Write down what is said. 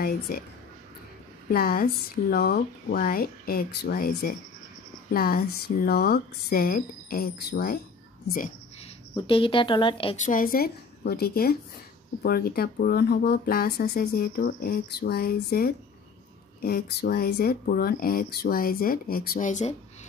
Y Z plus log y x y z plus log z x y z। গোটেইকেইটা তলত x Y Z, গতিকে ওপৰকেইটা পূৰণ হ'ব, plus আছে যিহেতু, x y z x y z পূৰণ x y z x y z।